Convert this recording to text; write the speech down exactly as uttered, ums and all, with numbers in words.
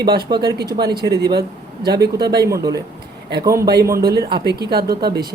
বাষ্প আকারে কিছু পানি ছেড়ে দিবা, যাবে কোথায়? বায়ুমণ্ডলে। এখন বায়ুমণ্ডলের আপেক্ষিক আর্দ্রতা বেশি।